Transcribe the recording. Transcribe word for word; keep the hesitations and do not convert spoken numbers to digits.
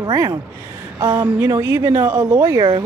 Around. Um, you know, even a, a lawyer.